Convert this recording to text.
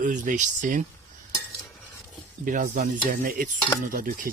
Özleşsin. Birazdan üzerine et suyunu da dökeceğim.